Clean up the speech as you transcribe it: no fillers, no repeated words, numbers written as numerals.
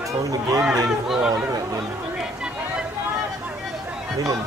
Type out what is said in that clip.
Throwing the game, Lin. Oh, look at that Lin. Lin and